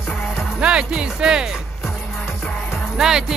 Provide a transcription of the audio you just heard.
19 6 19.